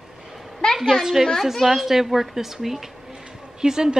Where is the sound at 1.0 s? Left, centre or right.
Centre.